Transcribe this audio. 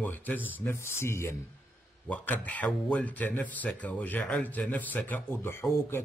مهتز نفسيا، وقد حولت نفسك وجعلت نفسك أضحوكة.